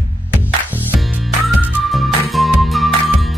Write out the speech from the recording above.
(no speech)